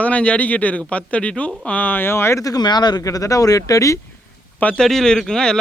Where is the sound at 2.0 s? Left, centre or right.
Left.